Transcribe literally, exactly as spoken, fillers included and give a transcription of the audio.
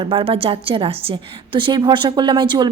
বারবার যাচ্ছে আর আসছে। তো সেই ভরসা করলে আমায় চলবে।